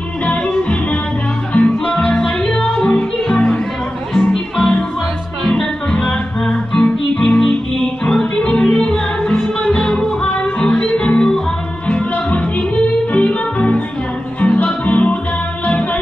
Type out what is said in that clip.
Indahin bilaga, mga sayawang iba-iba, ipaluwas ninda sa plasa, itik-itik o tiniklingan, pandanguhan o pinatuan, gabos ini di mabantayan, pagmumudang.